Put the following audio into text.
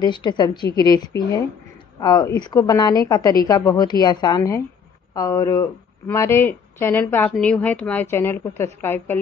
स्वादिष्ट सब्जी की रेसिपी है और इसको बनाने का तरीका बहुत ही आसान है। और हमारे चैनल पर आप न्यू हैं तो हमारे चैनल को सब्सक्राइब कर।